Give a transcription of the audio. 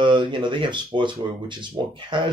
You know, they have sports which is more casual.